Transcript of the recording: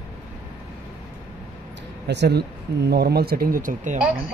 ऐसे normal setting जो चलते हैं।